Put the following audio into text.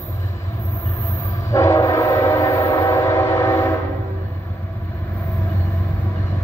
(no speech)